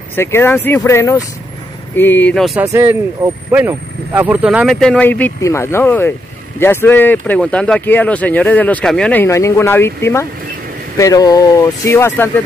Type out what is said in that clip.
Se quedan sin frenos y nos hacen, bueno, afortunadamente no hay víctimas, ¿no? Ya estuve preguntando aquí a los señores de los camiones y no hay ninguna víctima, pero sí bastantes.